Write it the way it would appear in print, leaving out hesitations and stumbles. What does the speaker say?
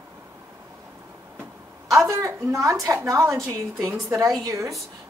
Other non-technology things that I use